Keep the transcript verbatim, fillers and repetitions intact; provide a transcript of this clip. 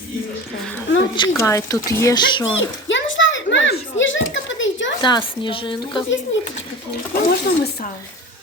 Ну, чекай, тут є що. Я нашла, мам, снежинка подойдет? Та сніжинка. Тут есть ниточка. Можна ми сало?